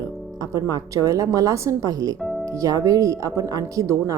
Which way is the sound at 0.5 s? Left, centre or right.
Right.